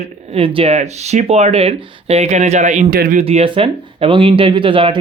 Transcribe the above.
যে শিপওয়ার্ডের এখানে যারা ইন্টারভিউ দিয়েছেন এবং ইন্টারভিউতে যারা।